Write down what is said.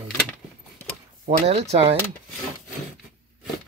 One at a time.